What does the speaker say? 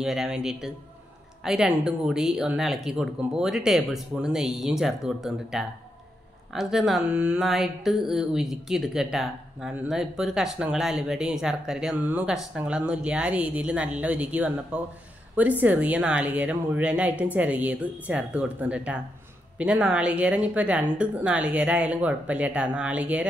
വരാൻ വേണ്ടിയിട്ട്. അത് രണ്ടും കൂടി ഒന്ന് ഇളക്കി കൊടുക്കുമ്പോൾ 1 ടേബിൾ സ്പൂണ് നെയ്യും ചേർത്ത് കൊടുത്തിട്ടുണ്ട് കേട്ടോ. അത് നന്നായിട്ട് ഉരുക്കി എടുക്കട്ടാ. നന്നായി ഇപ്പോൾ ഒരു കഷ്ണങ്ങൾ അലുവയുടെയും ശർക്കരയുടെയും ഒന്നും കഷ്ണങ്ങളൊന്നും ഇല്ല. ആ രീതിയിൽ നല്ല ഉരുക്കി വന്നപ്പോൾ ഒരു ചെറിയ നാളികേരം മുഴുവനായിട്ടും ചിരകിയത് ചേർത്ത് കൊടുത്തിട്ടുണ്ട് കേട്ടോ. പിന്നെ നാളികേരം ഇനിയിപ്പോൾ 2 നാളികേരമായാലും കുഴപ്പമില്ല കേട്ടോ. നാളികേരം.